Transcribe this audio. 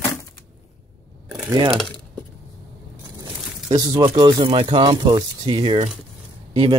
Yeah. This is what goes in my compost tea here. Even